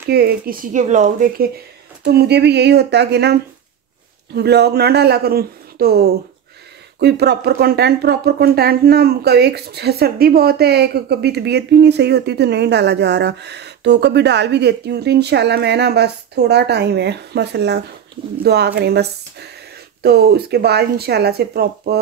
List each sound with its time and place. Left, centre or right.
0.0 s speech: right
2.0 s speech: right
4.4 s speech: right